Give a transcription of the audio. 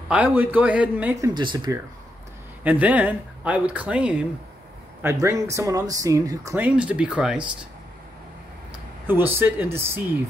I would go ahead and make them disappear. And then I would claim, I'd bring someone on the scene who claims to be Christ, who will sit and deceive.